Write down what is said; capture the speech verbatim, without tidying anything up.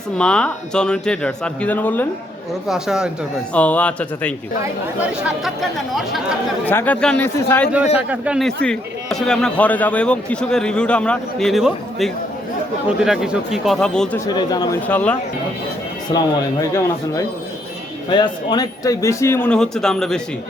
মা জননী ট্রেডার্স। আর কি যেন বললেন? ওরূপে আশা এন্টারপ্রাইজ। ও আচ্ছা আচ্ছা, thank you. সাক্ষাৎকার নিচ্ছি সাইজ ভাবে সাক্ষাৎকার নিচ্ছি। আসলে আমরা ঘরে যাবো এবং কৃষকের রিভিউটা আমরা নিয়ে নিব। দেখি প্রতিটা কৃষক কি কথা বলছে সেটাই জানাবো ইনশাল্লাহ। আসসালামু আলাইকুম ভাই, কেমন আছেন ভাই? ভাই আজ অনেকটাই বেশি মনে হচ্ছে, দামটা বেশি।